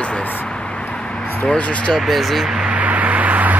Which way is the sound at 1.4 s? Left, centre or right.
Left.